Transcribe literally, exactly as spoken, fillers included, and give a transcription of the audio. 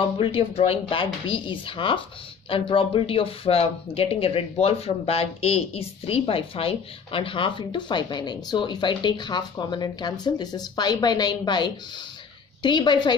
Probability of drawing bag B is half, and probability of uh, getting a red ball from bag A is three by five, and half into five by nine. So if I take half common and cancel, this is five by nine by three by five.